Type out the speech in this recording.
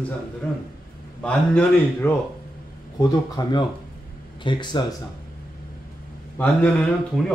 사람들은 만년에 이르러 고독하며 객사상. 만년에는 돈이